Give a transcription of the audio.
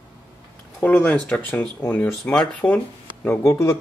Follow the instructions on your smartphone. Now go to the